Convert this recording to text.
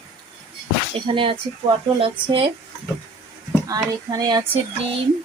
এখানে আছে পটল আছে, আর এখানে আছে ডিম।